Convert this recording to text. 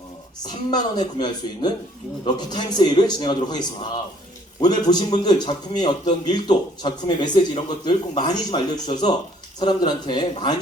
3만 원에 구매할 수 있는 럭키타임 세일을 진행하도록 하겠습니다. 오늘 보신 분들 작품의 어떤 밀도, 작품의 메시지 이런 것들 꼭 많이 좀 알려주셔서 사람들한테 많이.